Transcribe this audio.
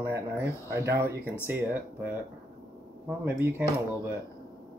That knife. I doubt you can see it, but well, maybe you can a little bit.